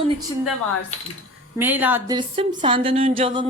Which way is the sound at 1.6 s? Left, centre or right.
Centre.